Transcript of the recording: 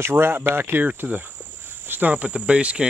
Just wrap back here to the stump at the base camp.